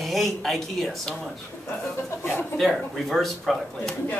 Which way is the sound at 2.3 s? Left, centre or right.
Centre.